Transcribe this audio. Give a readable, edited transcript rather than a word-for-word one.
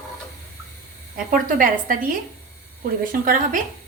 এরপর তো বেরেস্তা দিয়ে পরিবেশন করা হবে।